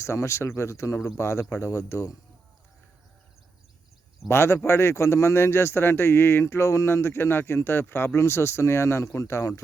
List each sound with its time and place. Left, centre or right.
0.0 s speech: left
4.3 s speech: left